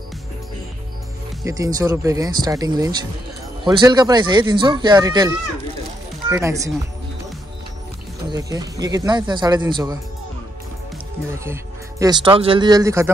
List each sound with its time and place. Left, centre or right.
1.4 s speech: centre
8.3 s speech: centre
11.3 s speech: centre